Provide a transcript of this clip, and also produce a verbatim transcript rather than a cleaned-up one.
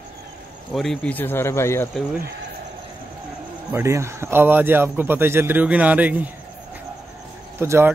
और ये पीछे सारे भाई आते हुए, बढ़िया आवाज़ आपको पता ही चल रही होगी नारे की। तो जाट।